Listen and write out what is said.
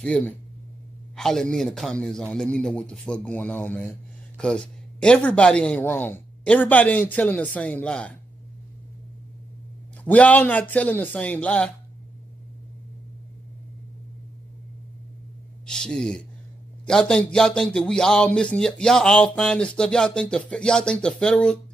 Feel me? Holler at me in the comments on. Let me know what the fuck going on, man. Because everybody ain't wrong. Everybody ain't telling the same lie. We all not telling the same lie. Shit. Y'all think that we all missing? Y'all all find this stuff. Y'all think the federal